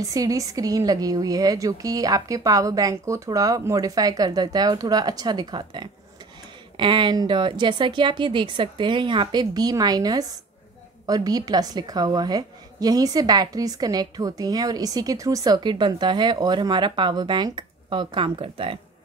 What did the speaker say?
LCD screen लगी हुई है जो कि आपके पावर बैंक को थोड़ा मॉडिफाई कर देता है और थोड़ा अच्छा दिखाता है। एंड जैसा कि आप ये देख सकते हैं, यहाँ पे B- और B+ लिखा हुआ है। यहीं से बैटरीज कनेक्ट होती हैं और इसी के थ्रू सर्किट बनता है और हमारा पावर बैंक काम करता है।